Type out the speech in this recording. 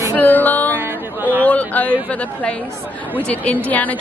Flung all over the place. We did Indiana